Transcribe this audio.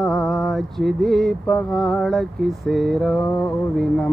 چې دې په غاړه کې سیره ووینم.